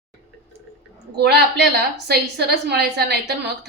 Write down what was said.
गोळा आपल्याला सैलसरच मळायचा, नाही तर मग.